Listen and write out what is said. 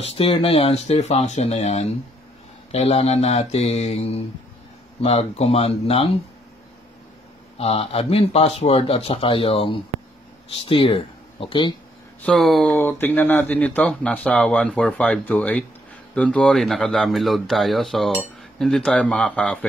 Steer na yan, steer function na yan, kailangan nating mag-command ng admin password at saka yung steer. Okay? So, tingnan natin ito. Nasa 14528. Don't worry, nakadami load tayo. So, hindi tayo makaka-affect.